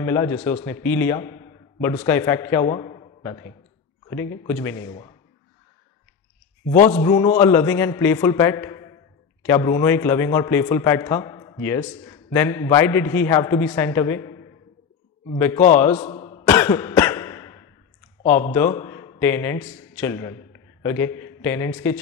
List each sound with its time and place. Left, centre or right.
0.0 s a man's voice: centre
6.9 s a man's voice: centre
16.1 s cough: centre
16.4 s cough: centre
18.2 s a man's voice: centre